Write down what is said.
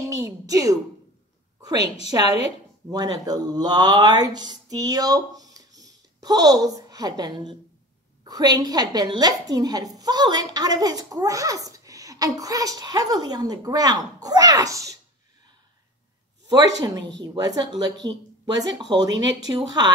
Me do, Krank shouted. One of the large steel poles Krank had been lifting had fallen out of his grasp and crashed heavily on the ground. Crash! Fortunately, he wasn't holding it too high.